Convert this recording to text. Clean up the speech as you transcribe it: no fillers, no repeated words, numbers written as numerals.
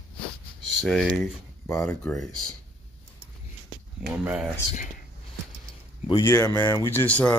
Saved by the grace. More mask. But yeah, man, we just